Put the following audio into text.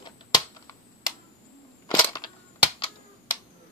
(no speech)